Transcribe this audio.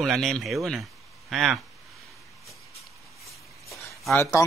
Là anh em hiểu rồi nè, thấy không? Con.